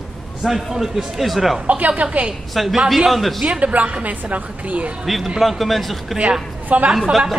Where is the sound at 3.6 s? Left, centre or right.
Right.